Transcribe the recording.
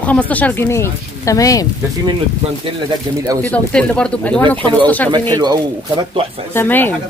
15 جنيه. تمام. ده في منه الدانتيلا ده جميل قوي. في دانتيل برضو بألوانه ب 15 جنيه. حلو قوي وخامات تحفة. تمام.